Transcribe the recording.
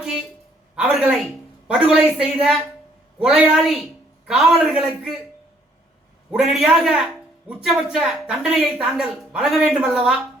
அவர்களை படுகொலை செய்த கொலையாளி காவலர்களுக்கு உடனடியாக உச்சபட்ச தண்டனையை தாங்கள் வழங்க வேண்டும் அல்லவா?